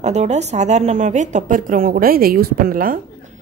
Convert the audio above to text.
அதோட சாதாரணமாகவே தொப்பை இருக்கிறவங்க கூட இதை யூஸ் பண்ணலாம்.